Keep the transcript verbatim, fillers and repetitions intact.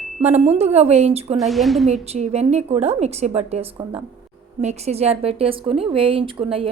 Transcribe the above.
మనం ముందుగా వేయించుకున్న ఎండుమిర్చి ఇవన్నీ కూడా మిక్సీ పట్టేసుకుందాం. మిక్సీ జార్ పెట్టేసుకుని వేయించుకున్న.